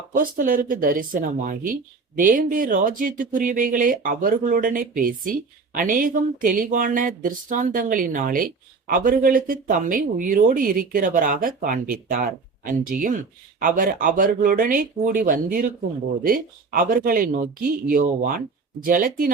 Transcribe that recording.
அப்போஸ்தலருக்கு தரிசனமாகி தேவனுடைய ராஜ்யத்துக்குரியவைகளை அவர்களுடனே பேசி அநேகம் தெளிவான திருஷ்டாந்தங்களினாலே அவர்களுக்கு தம்மை உயிரோடு இருக்கிறவராக காண்பித்தார். அன்றியும் அவர் அவர்களுடனே கூடி வந்திருக்கும் போது அவர்களை நோக்கி, யோவான் ஜலத்தினாலே